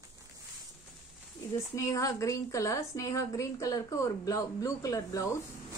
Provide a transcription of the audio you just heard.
இது Sneha green colour. Sneha green கலருக்கு ஒரு blue colour blouse.